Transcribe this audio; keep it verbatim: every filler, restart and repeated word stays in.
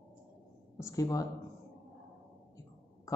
उसके बाद।